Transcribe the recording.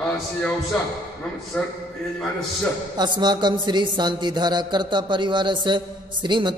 अस्माकं श्री शांतिधारा कर्ता परिवार से श्रीमती।